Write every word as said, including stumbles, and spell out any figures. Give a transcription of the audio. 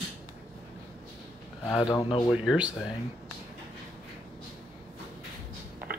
I don't know what you're saying.